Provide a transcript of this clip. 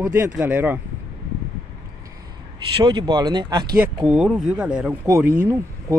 Por dentro, galera, ó. Show de bola, né? Aqui é couro, viu, galera? Um corino.